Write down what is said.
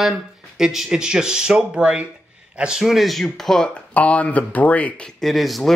It's just so bright. As soon as you put on the brake, it is